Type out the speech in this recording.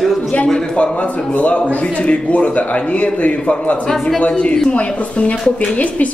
Чтобы эта информация была у жителей города. Они этой информацией не владеют. Я просто, у меня копия есть письма.